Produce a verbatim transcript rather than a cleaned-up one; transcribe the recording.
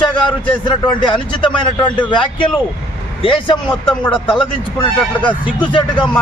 షా గారు చేసినటువంటి అనుచితమైనటువంటి వ్యాఖ్యలు దేశం మొత్తం కూడా తలదించుకునేటట్లుగా సిగ్గుసేటుగా.